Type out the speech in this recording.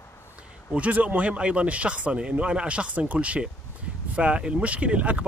وجزء مهم أيضا الشخصنة، إنه أنا أشخصن كل شيء. فالمشكلة الأكبر.